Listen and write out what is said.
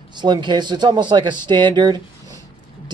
Slim case. So it's almost like a standard